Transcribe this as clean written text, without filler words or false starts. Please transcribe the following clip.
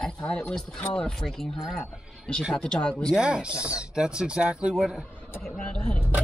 I thought it was the collar freaking her out, and she thought the dog was doing it to her. Yes, that's exactly what. Okay, Rhonda, honey.